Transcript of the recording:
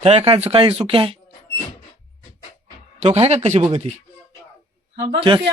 त्या काय काय चुकी आहे? तो काय का कशी बघती? हा, बघ.